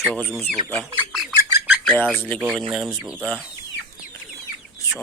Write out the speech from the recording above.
Horozumuz burada. Beyaz ligorinlerimiz burada.